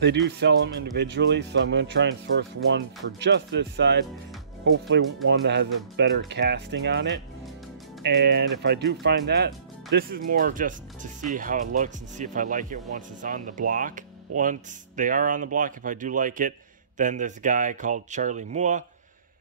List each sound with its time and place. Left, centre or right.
0.0 s speech: right